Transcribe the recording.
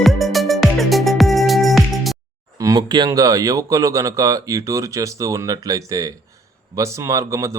ముఖ్యంగా యువకులు గనక ఈ టూర్ చేస్తూ ఉన్నట్లయితే బస్సు మార్గము.